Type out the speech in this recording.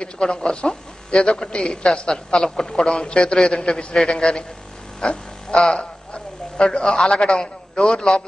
తగ్గించుకోవడం కోసం ఏదో ఒకటి చేస్తారు. తల కొట్టుకోవడం, చేతులు ఏదంటే విసిరేయడం కానీ, అలగడం, డోర్ లోపల.